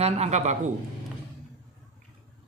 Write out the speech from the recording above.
Angka baku.